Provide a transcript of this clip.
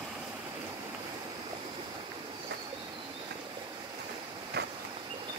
(no speech)